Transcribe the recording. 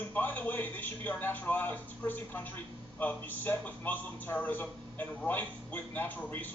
And by the way, they should be our natural allies. It's a Christian country beset with Muslim terrorism and rife with natural resources.